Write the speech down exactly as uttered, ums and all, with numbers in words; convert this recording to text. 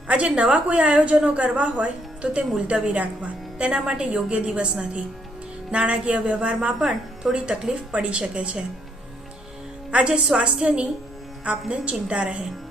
આજે નવા કોઈ આયોજનો કરવા હોય તો તે મુલતવી રાખવા, તેના માટે યોગ્ય દિવસ નથી. નાણાકીય વ્યવહારમાં પણ થોડી તકલીફ પડી શકે છે. આજે સ્વાસ્થ્યની આપને ચિંતા રહે.